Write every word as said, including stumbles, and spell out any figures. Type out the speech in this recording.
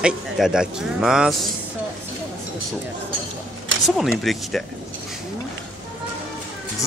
はい、いただきます。そう、そばのインプレ聞きたい。ず